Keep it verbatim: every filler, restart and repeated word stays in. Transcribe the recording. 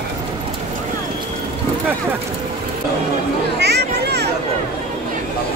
হ্যাঁ।